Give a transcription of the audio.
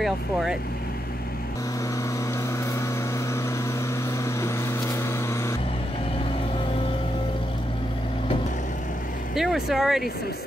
For it. There was already some